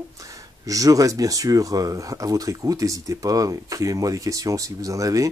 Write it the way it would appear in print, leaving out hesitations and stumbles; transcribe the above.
Je reste bien sûr à votre écoute, n'hésitez pas, écrivez-moi des questions si vous en avez.